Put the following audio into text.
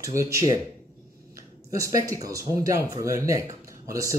To her chin. Her spectacles hung down from her neck on a